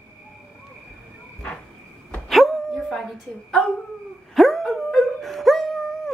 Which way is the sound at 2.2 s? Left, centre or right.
Centre.